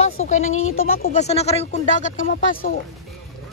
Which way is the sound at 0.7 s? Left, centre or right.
Left.